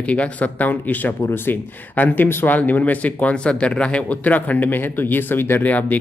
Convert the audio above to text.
रखिएगा 57 ईसा पूर्व से। अंतिम सवाल, निम्न में से कौन सा दर्रा है उत्तराखंड में है? तो ये सभी दर्रे आप देख।